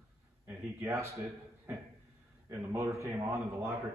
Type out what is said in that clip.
And he gassed it, and the motor came on and the locker